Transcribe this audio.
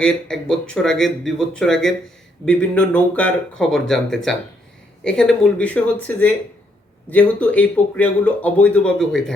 এক বছর আগে, 2 বছর আগের বিভিন্ন নৌকার খবর জানতে চান। এখানে মূল বিষয় হচ্ছে যে যেহেতু এই প্রক্রিয়াগুলো অবৈধভাবে হয়ে থাকে।